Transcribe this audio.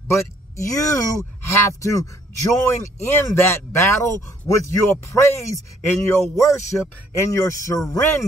But you have to join in that battle with your praise and your worship and your surrender.